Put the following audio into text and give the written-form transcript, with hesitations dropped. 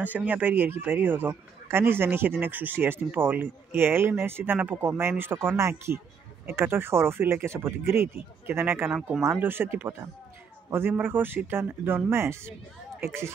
Σε μια περίεργη περίοδο. Κανείς δεν είχε την εξουσία στην πόλη. Οι Έλληνες ήταν αποκομμένοι στο κονάκι, 100 χωροφύλακες από την Κρήτη, και δεν έκαναν κουμάντο σε τίποτα. Ο δήμαρχος ήταν ντονμές.